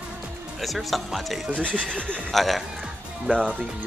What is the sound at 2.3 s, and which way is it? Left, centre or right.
Speech, centre.